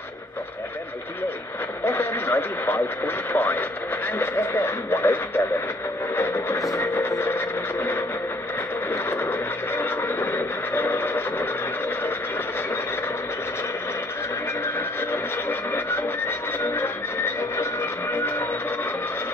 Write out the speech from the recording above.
From FM 88, FM 95.5, and FM 107.